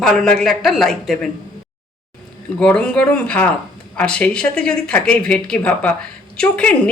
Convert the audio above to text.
ভালো লাগলে একটা লাইক দেবেন। গরম গরম ভাত আর সেই সাথে যদি থাকে এই ভেটকি ভাপা, চোখের।